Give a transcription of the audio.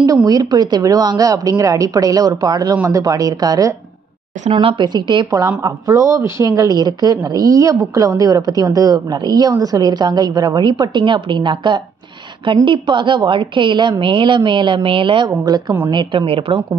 மீண்டும் உயிர் பிழைத்து விடுவாங்க அப்படிங்கிற அடிப்படையில் ஒரு பாடலும் வந்து பாடியிருக்காரு. பேசணுன்னா பேசிக்கிட்டே போகலாம், அவ்வளோ விஷயங்கள் இருக்குது. நிறைய புக்கில் வந்து இவரை பற்றி வந்து நிறைய வந்து சொல்லியிருக்காங்க. இவரை வழிபட்டீங்க அப்படின்னாக்க கண்டிப்பாக வாழ்க்கையில் மேலே மேலே மேலே உங்களுக்கு முன்னேற்றம் ஏற்படும்.